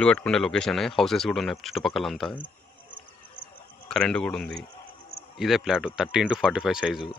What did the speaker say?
ఇల్లు కట్టుకునే location, houses కూడా ఉన్నాయి చుట్టుపక్కలంతా, కరెంటు కూడా ఉంది. ఇదే plot 30 x 45 size.